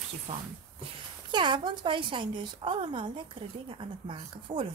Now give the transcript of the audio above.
Van. Ja, want wij zijn dus allemaal lekkere dingen aan het maken voor de